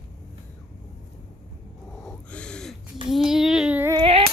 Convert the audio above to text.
Yeah.